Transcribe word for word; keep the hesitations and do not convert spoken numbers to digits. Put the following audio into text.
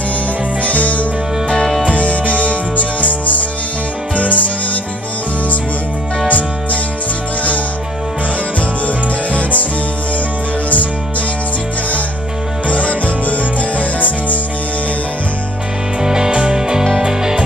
Do you feel? Baby, you're just the same person you always were. Some things you got, a number can't steal. There are some things you got, a number can't steal.